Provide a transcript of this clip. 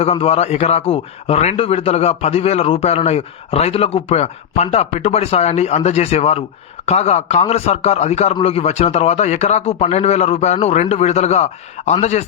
పథకం ద్వారా ఎకరాకు 2 విడతలుగా 10,000 రూపాయలను రైతులకు పంట పెట్టుబడి సాయాన్ని అందజేసేవారు. కాగా కాంగ్రెస్ సర్కార్ అధికారంలోకి వచ్చిన తర్వాత ఎకరాకు 12,000 రూపాయలను 2 విడతలుగా అందజేస్తారు.